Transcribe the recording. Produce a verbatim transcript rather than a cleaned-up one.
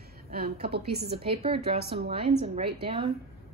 A um, couple pieces of paper, draw some lines and write down.